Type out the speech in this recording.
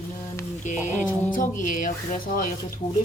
게 정석이에요. 그래서 이렇게 돌을.